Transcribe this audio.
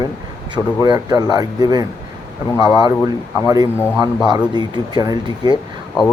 ছোটো করে একটা লাইক দেবেন এবং আবার বলি, আমার এই মহান ভারত ইউটিউব চ্যানেলটিকে।